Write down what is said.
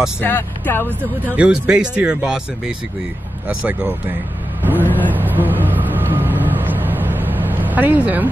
Boston. That was the hotel. It was based here in Boston, basically. That's like the whole thing. How do you zoom?